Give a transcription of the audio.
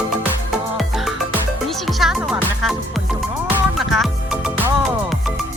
ก็ มีชิงช้าสวรรค์นะคะ ทุกคนตรงโน้นนะคะโอ้